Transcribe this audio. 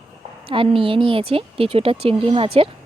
আর নিয়ে নিয়েছি কিছুটা চিংড়ি মাছের।